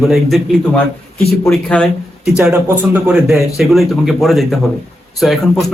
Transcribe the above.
Exactly তোমার কৃষি পরীক্ষায় টিচাররা পছন্দ করে দেয় সেগুলোই তোমাকে পড়ে যেতে হবে। সো এখন প্রশ্ন।